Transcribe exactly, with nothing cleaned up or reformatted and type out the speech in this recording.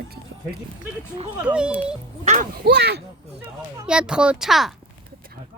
근데 그 증거가 나온 건 없어. 아, 우와! 야, 더 차.